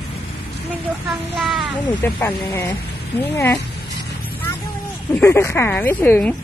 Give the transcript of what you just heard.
มันอยู่ข้างล่าง แล้วหนูจะปั่นยังไง นี่ไง มาดูนี่ ขาไม่ถึง